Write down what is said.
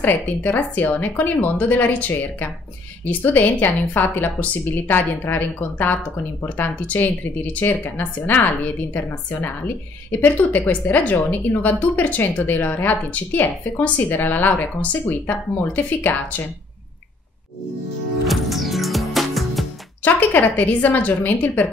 Stretta interazione con il mondo della ricerca. Gli studenti hanno infatti la possibilità di entrare in contatto con importanti centri di ricerca nazionali ed internazionali e per tutte queste ragioni il 91% dei laureati in CTF considera la laurea conseguita molto efficace. Ciò che caratterizza maggiormente il percorso